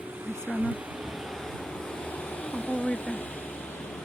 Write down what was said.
Ось воно оповите.